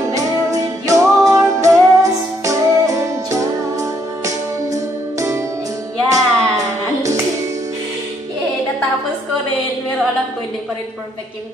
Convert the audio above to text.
Married your best friend, John. Ayan. Yeah, natapos ko rin. Pero alam ko, hindi pa rin perfect yung